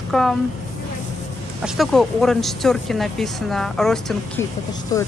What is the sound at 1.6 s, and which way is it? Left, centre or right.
Speech, centre.